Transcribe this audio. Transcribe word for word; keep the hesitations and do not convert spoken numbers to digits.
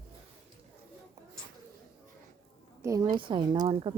เกงไว้ใส่นอนก็